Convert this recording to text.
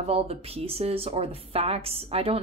All the pieces or the facts. I don't